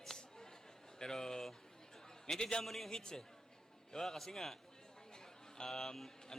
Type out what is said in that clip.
Pero, naintindihan mo na yung hits eh. Diba? Kasi nga, ano